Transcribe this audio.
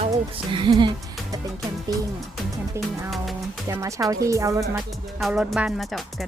จะเป็นแคมปิ้งเป็นแคมปิ้งเอาจะมาเช่าที่เอารถบ้านมาจอดกัน